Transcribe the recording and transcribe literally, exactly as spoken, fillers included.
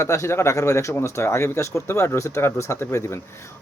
আশি টাকা, ঢাকার বাইরে একশো পঞ্চাশ টাকা। আগে বিকাশ করতে হবে আর ড্রেসের টাকা ড্রেস হাতে পেয়ে দিবেন।